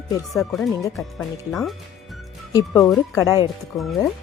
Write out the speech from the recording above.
பெருசாக கூட நீங்கள் கட் பண்ணிக்கலாம். இப்போ ஒரு கடாய் எடுத்துக்கோங்க.